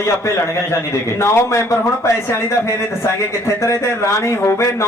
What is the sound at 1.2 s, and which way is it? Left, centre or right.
Speech, left.